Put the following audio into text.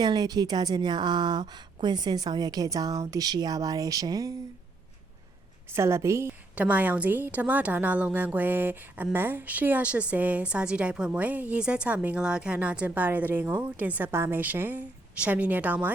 ပြန်လည်ဖြေကြားခြင်းများအား ကွင်းဆင်းဆောင်ရွက်ခဲ့ကြောင်း သိရှိရပါတယ်ရှင်။ ဆက်လက်ပြီး ဓမ္မရောင်ကြီးဓမ္မဒါနလုပ်ငန်းခွဲအမှတ်880စာကြည့်တိုက်ဖွင့်ပွဲရေစက်ချမင်္ဂလာခမ်းနားကျင်းပတဲ့သတင်းကိုတင်ဆက်ပါမယ်ရှင်။ ရှမ်းပြည်နယ်တောင်ပိုင်